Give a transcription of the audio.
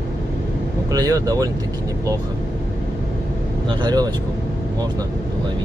Ну, клюет довольно-таки неплохо. На жареночку можно ловить.